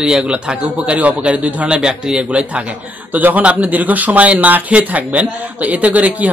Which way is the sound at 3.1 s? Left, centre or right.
Right.